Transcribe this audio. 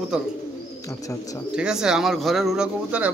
কবুতর। আচ্ছা আচ্ছা, ঠিক আছে, আমার ঘরের উড়া কবুতর।